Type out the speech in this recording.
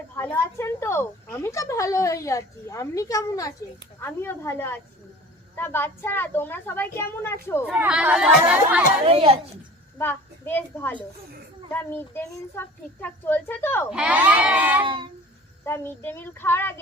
ভালো আছেন তো? আমি তো ভালো হয়ে আছি, আপনি কেমন আছেন? আমিও ভালো আছি। তা বাচ্চারা, তোমরা সবাই কেমন আছো? ভালোই আছি। বাহ, বেশ ভালো। তা mid day meal সব ঠিকঠাক চলছে তো? হ্যাঁ। তা mid day meal খাওয়ার আগে।